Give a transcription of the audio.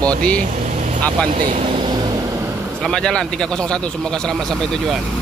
Bodi Avante. Selamat jalan 301, semoga selamat sampai tujuan.